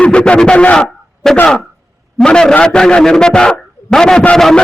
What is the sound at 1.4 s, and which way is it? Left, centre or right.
A man's voice, centre.